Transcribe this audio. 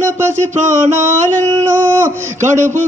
పసి ప్రాణాలలో కడుపు.